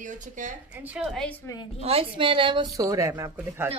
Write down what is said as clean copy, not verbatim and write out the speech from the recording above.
हो चुका है। And show Iceman. Iceman है, वो सो रहा है, मैं आपको दिखा।